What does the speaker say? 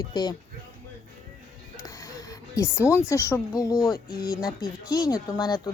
І сонце, щоб було, і на півтінь. От у мене тут.